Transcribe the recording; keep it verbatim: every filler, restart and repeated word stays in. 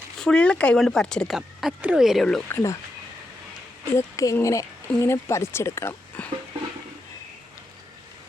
Full കൈകൊണ്ട് പറിച്ചെടുക്കാം, അത്ര ഉയരമുള്ളൂ. കണ്ടോ, ഇതൊക്കെ ഇങ്ങനെ ഇങ്ങനെ പറിച്ചെടുക്കണം.